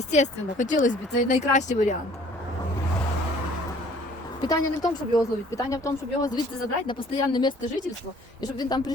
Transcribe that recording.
Естественно, хотілося б, це найкращий варіант. Питання не в тому, щоб його зловити, питання в тому, щоб його звідси забрати на постійне місце жительства і щоб він там.